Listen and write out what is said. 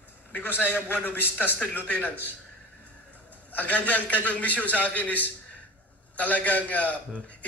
Because I am one of his trusted lieutenants. Ang kanyang mission sa akin is talagang